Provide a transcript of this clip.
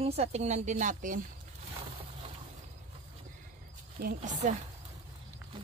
Isa, tingnan din natin. Yung isa.